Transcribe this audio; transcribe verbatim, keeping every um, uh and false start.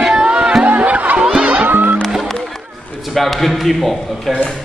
It's about good people, okay?